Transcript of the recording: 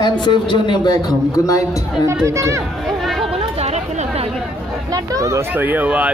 And safe journey back home. Good night and take care. तो दोस्तों ये हुआ।